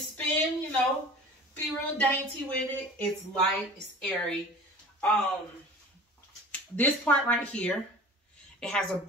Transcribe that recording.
Spin, you know, be real dainty with it. It's light, it's airy. This part right here, it has a